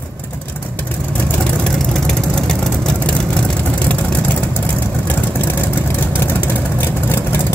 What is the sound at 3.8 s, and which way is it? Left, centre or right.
Vehicle, left.